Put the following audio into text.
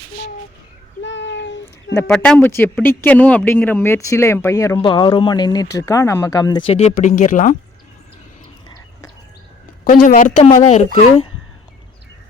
இந்த பட்டாம்பூச்சியை பிடிக்கணும் அப்படிங்கிற முயற்சியில் என் பையன் ரொம்ப ஆர்வமாக நின்றுட்டுருக்கான். நமக்கு அந்த செடியை பிடுங்கிடலாம். கொஞ்சம் வருத்தமாக தான் இருக்குது.